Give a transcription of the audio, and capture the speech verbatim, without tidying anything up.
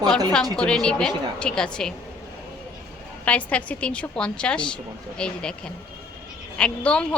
Confirm করে নেবেন, ঠিক আছে। প্রাইস থাকছে তিনশো পঞ্চাশ। এই যে দেখেন, একদম।